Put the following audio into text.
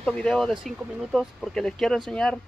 Video de 5 minutos porque les quiero enseñar.